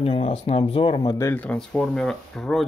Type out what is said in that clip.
У нас на обзор модель трансформера.